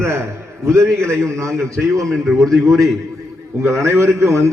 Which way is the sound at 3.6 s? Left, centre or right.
Right.